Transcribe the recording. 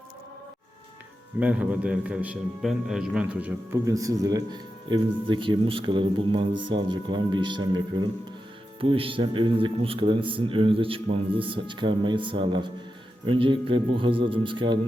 Merhaba değerli kardeşlerim, ben Ercüment Hoca. Bugün sizlere evinizdeki muskaları bulmanızı sağlayacak olan bir işlem yapıyorum. Bu işlem evinizdeki muskaların sizin önünüze çıkarmayı sağlar. Öncelikle bu hazırladığımız kağıdın